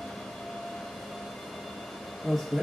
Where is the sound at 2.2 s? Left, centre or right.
Centre.